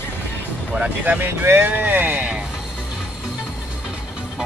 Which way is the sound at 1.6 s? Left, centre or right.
Right.